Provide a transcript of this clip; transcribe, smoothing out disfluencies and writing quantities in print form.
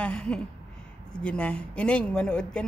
Sige na. Ining, manood ka na.